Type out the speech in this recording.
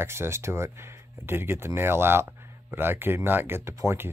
Access to it. I did get the nail out, but I could not get the pointy